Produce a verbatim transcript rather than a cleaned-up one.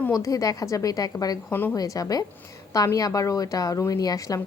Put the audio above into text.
মধ্যেই দেখা যাবে এটা একেবারে ঘন হয়ে যাবে। তো আমি আবারও এটা রুমে নিয়ে আসলাম।